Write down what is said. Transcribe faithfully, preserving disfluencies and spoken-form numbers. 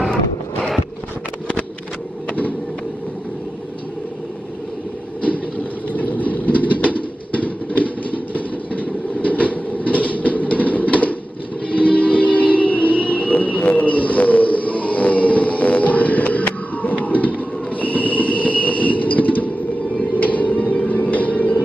(no speech)